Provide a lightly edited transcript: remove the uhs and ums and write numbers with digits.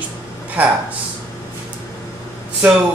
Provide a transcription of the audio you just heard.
Pass. So